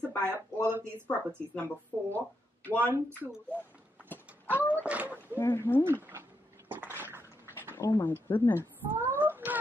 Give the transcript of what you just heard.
To buy up all of these properties. Number 4, 1, 2. Oh my goodness.